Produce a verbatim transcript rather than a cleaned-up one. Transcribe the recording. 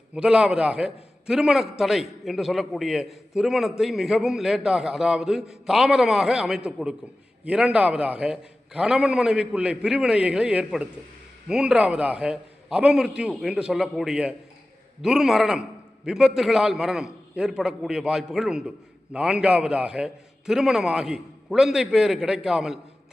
முதலாவதாக திருமண தடை என்று சொல்லக்கூடிய திருமணத்தை மிகவும் லேட்டாக, அதாவது தாமதமாக அமைத்து கொடுக்கும். இரண்டாவதாக கணவன் மனைவிக்குள்ளே பிரிவினைகளை ஏற்படுத்தும். மூன்றாவதாக அபமிருத்யு என்று சொல்லக்கூடிய துர்மரணம், விபத்துகளால் மரணம் ஏற்படக்கூடிய வாய்ப்புகள் உண்டு. நான்காவதாக திருமணமாகி குழந்தை பேறு கிடைக்காமல்.